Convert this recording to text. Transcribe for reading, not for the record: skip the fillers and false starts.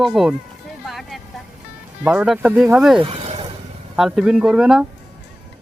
কখন? 12টা 1টা দিয়ে খাবে? আর টিফিন করবে না?